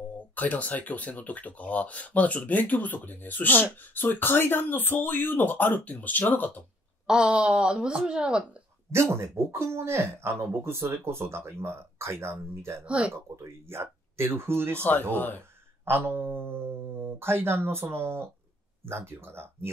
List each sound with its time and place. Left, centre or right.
0.4 s speech: left
7.1 s speech: centre
8.9 s speech: right
12.8 s speech: centre
13.1 s speech: right
14.8 s speech: left
16.0 s speech: right